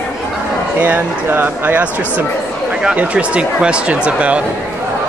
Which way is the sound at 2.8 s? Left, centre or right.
Centre.